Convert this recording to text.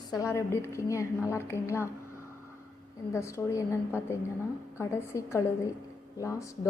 எல்லோரும் எப்படி இருக்கீங்க? நல்லா இருக்கீங்களா? இந்த ஸ்டோரி என்னன்னு பார்த்தீங்கன்னா, கடைசி கழுதை, லாஸ்ட்.